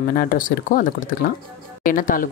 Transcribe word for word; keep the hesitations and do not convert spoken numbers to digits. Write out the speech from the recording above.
என்ன அட்ரஸ் இருக்கோ அதை கொடுத்துக்கலாம். என்ன தாலுக்.